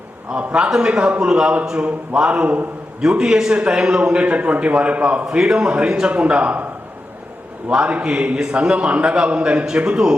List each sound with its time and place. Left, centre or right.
0.3 s a man's voice: right
7.9 s a man's voice: right